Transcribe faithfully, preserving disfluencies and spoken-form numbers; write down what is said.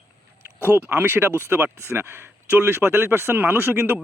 ক্ষোভ, আমি সেটা বুঝতে পারতেছি না। চল্লিশ পঁয়তাল্লিশ পার্সেন্ট মানুষও কিন্তু।